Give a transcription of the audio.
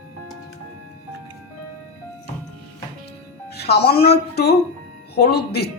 সামান্য একটু হলুদ দিচ্ছি।